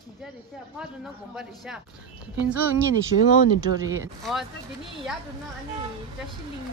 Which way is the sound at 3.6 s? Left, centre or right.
Centre.